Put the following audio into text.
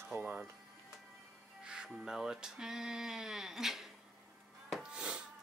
Hold on. Smell it.